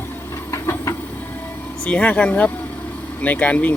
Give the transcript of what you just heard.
4-5 คันครับ ในการวิ่ง